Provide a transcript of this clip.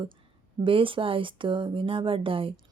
Base వాయిస్తో వినబడ్డాయి.